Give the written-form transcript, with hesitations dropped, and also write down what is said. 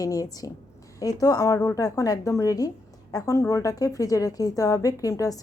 নিয়েছি। এই তো আমার রোলটা এখন একদম রেডি। এখন রোলটাকে ফ্রিজে রেখে দিতে হবে ক্রিমটা।